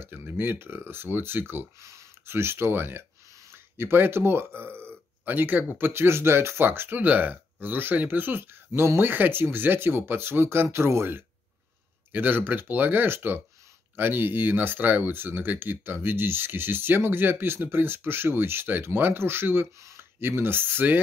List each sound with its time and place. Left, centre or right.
0.0 s speech: right
1.8 s speech: right
12.1 s speech: right